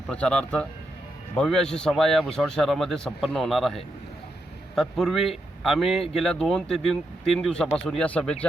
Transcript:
प्रचारार्थ भव्य अशी सभा या भुसावळ शहरामध्ये संपन्न होणार आहे. तत्पूर्वी आम्ही गेल्या 2 ते 3 दिवसापासून या सभेच्या.